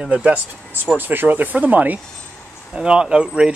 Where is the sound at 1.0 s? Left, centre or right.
Right.